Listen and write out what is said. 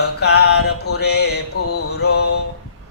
સહકાર પૂરેપૂરો.